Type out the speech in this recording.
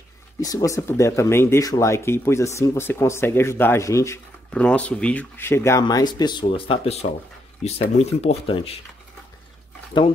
E se você puder também, deixa o like aí, pois assim você consegue ajudar a gente para o nosso vídeo chegar a mais pessoas, tá, pessoal? Isso é muito importante. Então